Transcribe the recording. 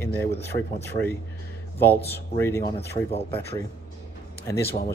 In there with a 3.3 volts reading on a 3 volt battery, and this one was